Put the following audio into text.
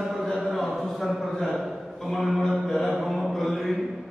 પર જાય અને ઓર્થો સ્થાન પર જાય તો મને મળે પેરાબ્રોમોટોલ્યુઇન.